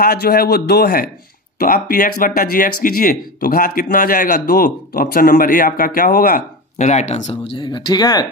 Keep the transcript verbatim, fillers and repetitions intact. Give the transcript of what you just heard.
जो है वो दो है, तो आप पी एक्स बट्टा जी एक्स कीजिए तो घात कितना आ जाएगा दो, तो option number A आपका क्या होगा, राइट आंसर हो जाएगा, ठीक है।